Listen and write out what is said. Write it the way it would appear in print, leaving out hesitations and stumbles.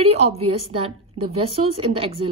Pretty obvious that the vessels in the axilla